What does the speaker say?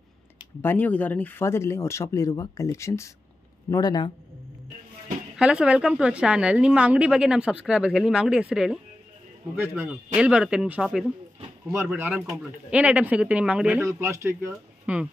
ಬನ್ನಿ ಹೋಗಿದ್ದಾರೆ ಫರ್ದರ್ ಇಲ್ಲಿ ಅವ್ರ ಶಾಪಲ್ಲಿರುವ ಕಲೆಕ್ಷನ್ಸ್ ನೋಡೋಣ. Hello sir, welcome to our channel. ನಿಮ್ಮ ಅಂಗಡಿ ಬಗ್ಗೆ ನಮ್ಮ ಸಬ್ಸ್ಕ್ರೈಬರ್ಸ್ ಹೇಳಿ, ನಿಮ್ಮ ಅಂಗಡಿ ಹೆಸರು ಹೇಳಿ. ಮುಖೇಶ್ ಬ್ಯಾಂಗಲ್. ಎಲ್ಲಿ ಬರುತ್ತೆ ನಿಮ್ಮ ಶಾಪ್ ಇದು? Kumarpete, RM complex. ಏನು ಐಟಮ್ ಸಿಗುತ್ತೆ ನಿಮ್ಮ ಅಂಗಡಿಯಲ್ಲಿ? Metal, plastic.